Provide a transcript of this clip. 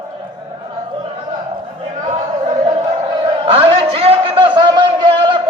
आणि जे तिथं सामान घ्यायला.